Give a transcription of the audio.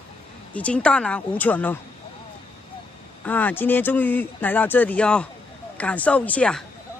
已经荡然无存了。啊，今天终于来到这里哦，感受一下。